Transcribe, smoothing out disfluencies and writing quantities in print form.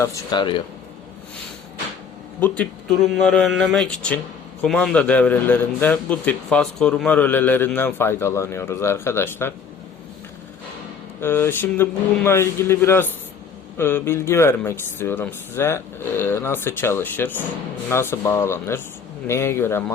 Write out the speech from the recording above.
Çıkarıyor. Bu tip durumları önlemek için kumanda devrelerinde bu tip faz koruma rölelerinden faydalanıyoruz arkadaşlar. Şimdi bununla ilgili biraz bilgi vermek istiyorum size. Nasıl çalışır, nasıl bağlanır, neye göre